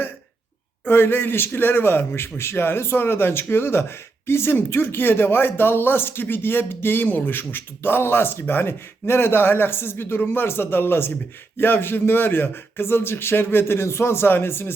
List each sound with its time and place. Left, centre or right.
0.9 s speech: left